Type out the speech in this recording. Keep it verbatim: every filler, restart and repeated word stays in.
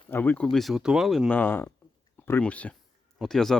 А ви колись готували на примусі? От я зараз.